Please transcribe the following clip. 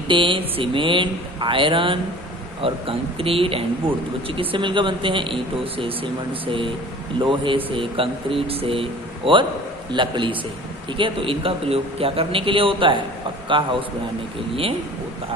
ईंटें, cement, iron और concrete and would. तो बच्चे किससे मिलकर बनते हैं? ईंटों से, सीमेंट से, लोहे से, कंक्रीट से और लकड़ी से। ठीक है, तो इनका प्रयोग क्या करने के लिए होता है? पक्का हाउस बनाने के लिए होता।